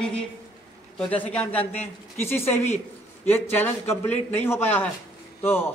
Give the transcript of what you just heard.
तो जैसे कि हम जानते हैं किसी से भी ये चैलेंज कंप्लीट नहीं हो पाया है, तो।